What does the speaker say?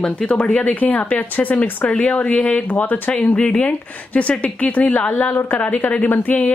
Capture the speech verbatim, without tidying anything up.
बनती। तो बढ़िया देखिए यहाँ पे अच्छे से मिक्स कर लिया और ये है एक बहुत अच्छा इंग्रेडिएंट जिससे टिक्की इतनी लाल लाल और करारी करारी बनती है। ये।